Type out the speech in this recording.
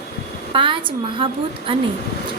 પાંચ મહાભૂત અને.